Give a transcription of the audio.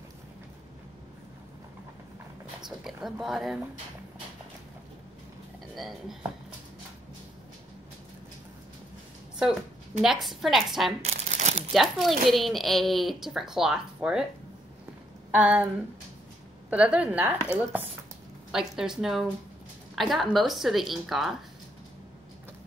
So get the bottom, and then, so for next time, definitely getting a different cloth for it. But other than that, it looks like there's no, I got most of the ink off.